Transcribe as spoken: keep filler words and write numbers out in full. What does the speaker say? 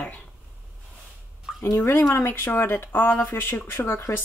And you really want to make sure that all of your sugar crystals